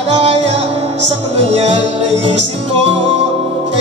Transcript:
Sa kolonyal na isip mo.